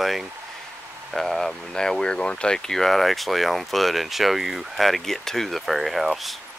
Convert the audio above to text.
Now we're going to take you out actually on foot and show you how to get to the Ferryhouse.